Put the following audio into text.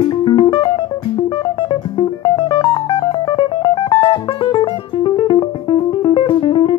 (no speech)